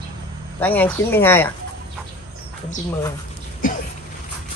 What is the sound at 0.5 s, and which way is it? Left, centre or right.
Speech, centre.